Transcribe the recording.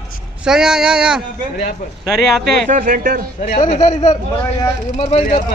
Sir यहाँ यहाँ यहाँ। सर यहाँ पे। Sir centre. Sir इधर इधर। उमर भाई इधर।